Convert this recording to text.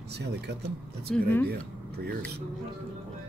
See how they cut them? That's a good idea for yours.